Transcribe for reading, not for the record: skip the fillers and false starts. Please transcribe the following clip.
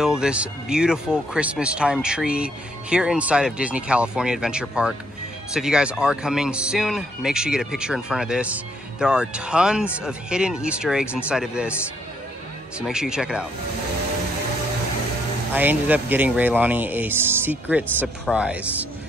This beautiful Christmas time tree here inside of Disney California Adventure Park. So if you guys are coming soon, make sure you get a picture in front of this. There are tons of hidden Easter eggs inside of this, so make sure you check it out. I ended up getting Raelani a secret surprise.